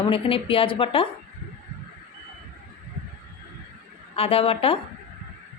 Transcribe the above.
যেমন এখানে পেঁয়াজ বাটা, আদা বাটা।